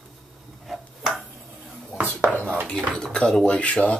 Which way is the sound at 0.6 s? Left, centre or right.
Centre.